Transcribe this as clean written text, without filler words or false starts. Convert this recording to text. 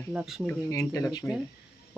ಲಕ್ಷ್ಮೀ ದೇವಿ. ಎಂಟು ಲಕ್ಷ್ಮಿ ಇದೆ.